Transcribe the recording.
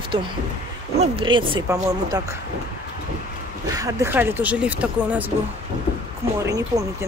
Мы в Греции, по-моему, так отдыхали. Тоже лифт такой у нас был к морю. Не помню, где.